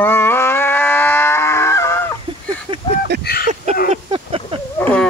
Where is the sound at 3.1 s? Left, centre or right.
Right.